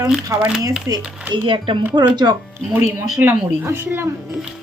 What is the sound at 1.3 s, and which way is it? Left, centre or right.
Speech, right.